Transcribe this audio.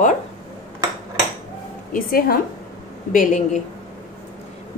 और इसे हम बेलेंगे।